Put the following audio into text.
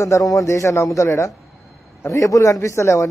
ధర్మం అని దేశాన్ని నమ్ముతలేడా? రేపులు కనిపిస్తలేవా?